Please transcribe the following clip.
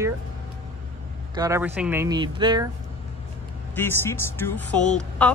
Here. Got everything they need there. These seats do fold up.